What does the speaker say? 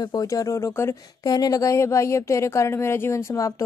पहुंचा। रो रो कर कहने लगा, हे भाई, अब तेरे कारण मेरा जीवन समाप्त।